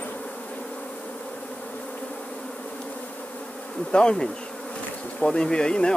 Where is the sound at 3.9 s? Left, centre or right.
Centre.